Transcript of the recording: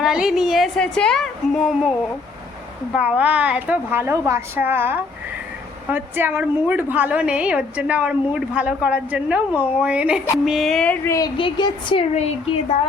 সোনালি নিয়ে এসেছে মোমো। বাবা, এত ভালোবাসা হচ্ছে। আমার মুড ভালো নেই, ওর জন্য আমার মুড ভালো করার জন্য মোমো এনে। মেয়ে রেগে গেছে, রেগে। দাঁড়া।